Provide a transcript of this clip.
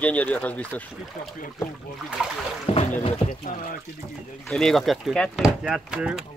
Gyönyörűek, az biztos. Gyönyörűek. Elég a kettő. Kettő. Kettő.